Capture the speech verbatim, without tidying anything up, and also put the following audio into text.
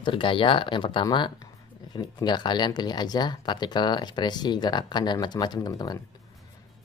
Atur gaya yang pertama, tinggal kalian pilih aja partikel, ekspresi, gerakan, dan macam-macam teman-teman.